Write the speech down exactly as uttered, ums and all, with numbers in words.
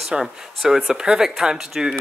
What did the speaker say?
Storm, so it's the perfect time to do.